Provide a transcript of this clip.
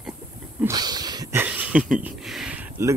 Look.